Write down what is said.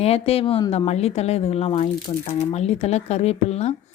நேற்றே இந்த மல்லித்தழை இதுகெல்லாம் வாங்கிட்டு வந்துட்டாங்க. மல்லித்தழை கருவேப்பிலாம்.